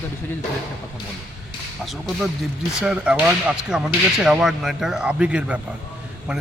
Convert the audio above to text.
বিষয়ে যদি দু একটা কথা বলো। আসল কথা, দেবজিৎ স্যার অ্যাওয়ার্ড আজকে আমাদের কাছে অ্যাওয়ার্ড না, এটা আবেগের ব্যাপার। মানে।